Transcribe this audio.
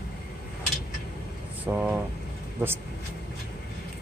So the